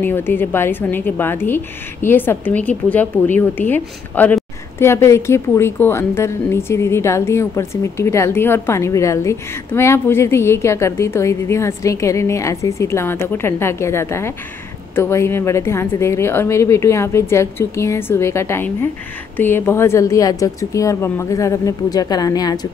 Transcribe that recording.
नहीं होती, जब बारिश होने के बाद ही ये सप्तमी की पूजा पूरी होती है। और तो यहाँ पे देखिए पूड़ी को अंदर नीचे दीदी डाल दी है, ऊपर से मिट्टी भी डाल दी है और पानी भी डाल दी। तो मैं यहाँ पूछ रही थी ये क्या कर दी, तो वही दीदी हंस रही, कह रही नहीं ऐसे ही शीतला माता को ठंडा किया जाता है। तो वही मैं बड़े ध्यान से देख रही हूँ। और मेरी बेटू यहाँ पे जग चुकी हैं, सुबह का टाइम है तो ये बहुत जल्दी आज जग चुकी हैं और मम्मा के साथ अपने पूजा कराने आ चुकी।